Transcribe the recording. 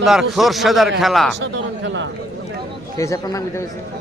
খোরশেদের খেলা। অসাধারণ খেলা। খেয়েছে, আপনার নাম কি হয়েছে?